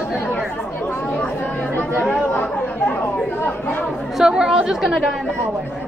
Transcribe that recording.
So we're all just gonna die in the hallway.